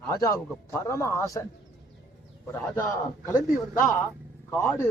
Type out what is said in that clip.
ராஜாவுக்கு பரம ஆசை. இப்ப ராஜா கிளம்பி வந்தா காடு.